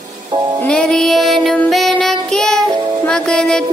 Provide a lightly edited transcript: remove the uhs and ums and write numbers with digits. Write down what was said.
Neriye numbenakie makenet.